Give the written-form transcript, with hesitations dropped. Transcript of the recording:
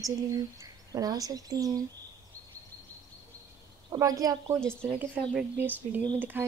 Easily बना सकती हैं। और बाकी आपको जिस तरह के फैब्रिक भी इस वीडियो में दिखाए।